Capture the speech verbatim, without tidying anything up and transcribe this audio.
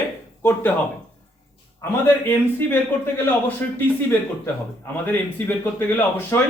করতে হবে। আমাদের এমসি বের করতে গেলে অবশ্যই টিসি বের করতে হবে। আমাদের এমসি বের করতে গেলে অবশ্যই।